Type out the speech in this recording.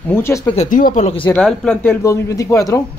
Mucha expectativa por lo que será el plantel 2024.